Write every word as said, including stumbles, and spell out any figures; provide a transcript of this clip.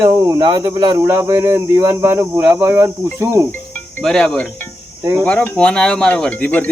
હું ના હોય તો પેલા રૂડાભાઈ ને દીવાનભા ને ભૂરાભાઈ પૂછું. બરાબર. મારો ફોન આવ્યો, મારો વર્ધી ભરતી.